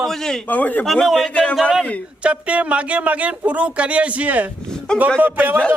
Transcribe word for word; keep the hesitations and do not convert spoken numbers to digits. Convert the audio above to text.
બાબુજી, અમે બાબુજી, ભૂલ થઈ ગઈ વાયકણ અમારી. ચપટી માગી માગીને પૂરું કરીએ છીએ. ગોમો પેવા.